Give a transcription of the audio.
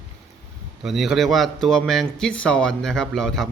ตัวนี้เขาเรียกว่าตัวแมงจิตซอนนะครับ เราทำ